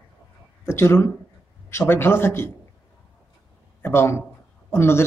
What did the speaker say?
তো চলুন সবাই ভালো থাকি এবং অন্যদের।